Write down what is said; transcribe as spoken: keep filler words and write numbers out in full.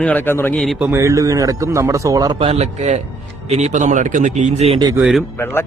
കിടക്കാൻ തുടങ്ങി. ഇനിയിപ്പോ മേളിൽ വീണ് കിടക്കും. നമ്മുടെ സോളാർ പാനലൊക്കെ ഇനിയിപ്പോ നമ്മൾ ഇടയ്ക്കൊന്ന് ക്ലീൻ ചെയ്യേണ്ടിയൊക്കെ വരും. വെള്ള.